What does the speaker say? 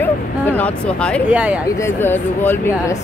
But not so high. Yeah. It has a revolving.